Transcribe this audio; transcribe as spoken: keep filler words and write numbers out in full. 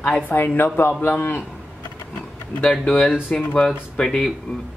I find no problem. The dual SIM works pretty.